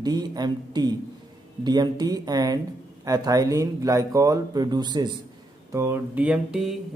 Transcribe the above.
DMT and ethylene glycol produces. तो DMT।